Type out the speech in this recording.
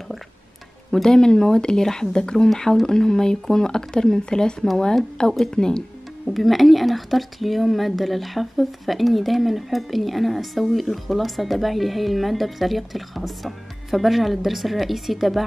ودايما المواد اللي راح تذاكروهم حاولوا انهم ما يكونوا أكتر من 3 مواد أو 2. وبما اني أنا اخترت اليوم مادة للحفظ، فاني دايما بحب اني أنا أسوي الخلاصة تبعي لهي المادة بطريقتي الخاصة. فبرجع للدرس الرئيسي تبع.